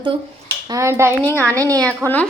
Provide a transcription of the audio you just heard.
তো ডাইনিং আনেনি এখনও।